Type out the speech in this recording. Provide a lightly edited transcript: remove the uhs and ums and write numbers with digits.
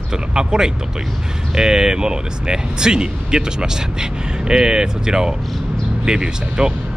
のアコレイトという、ものをですね、ついにゲットしましたんで、そちらをレビューしたいと